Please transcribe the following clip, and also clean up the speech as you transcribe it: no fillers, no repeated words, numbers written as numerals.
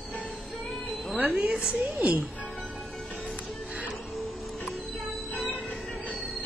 What do you see?